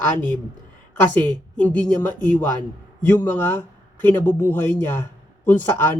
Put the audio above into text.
Anib kasi hindi niya maiwan yung mga kinabubuhay niya kung saan.